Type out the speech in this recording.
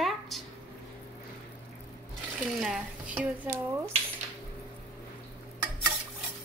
Put in a few of those.